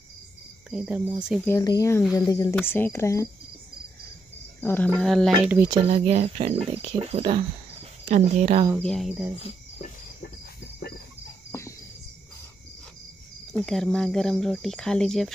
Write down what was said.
तो इधर मौसी बेल रही है, हम जल्दी जल्दी सेंक रहे हैं। और हमारा लाइट भी चला गया है फ्रेंड, देखिए पूरा अंधेरा हो गया है इधर भी। गर्मा गर्म रोटी खा लीजिए।